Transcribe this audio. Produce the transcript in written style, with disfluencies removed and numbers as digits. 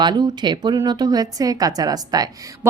বালু উঠে পরিণত হয়েছে কাঁচা রাস্তায়।